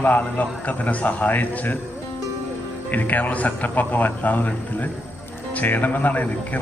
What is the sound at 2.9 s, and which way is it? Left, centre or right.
A man's voice, left.